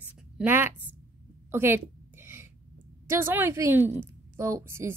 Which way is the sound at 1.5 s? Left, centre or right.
Centre.